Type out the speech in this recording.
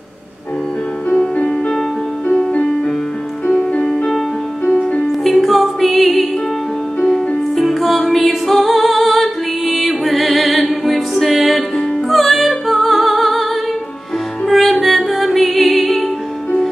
Think of me fondly when we've said goodbye. Remember me.